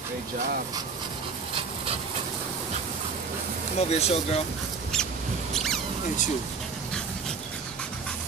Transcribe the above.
Great job. Come over here, showgirl. Look at you.